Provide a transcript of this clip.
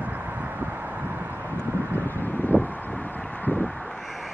(no speech)